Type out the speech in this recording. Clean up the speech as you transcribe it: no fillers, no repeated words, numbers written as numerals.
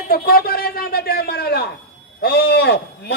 तुकोबाराय सांगतात त्या मनाला. हो.